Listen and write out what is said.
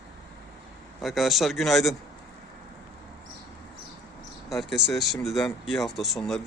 Arkadaşlar günaydın. Herkese şimdiden iyi hafta sonları.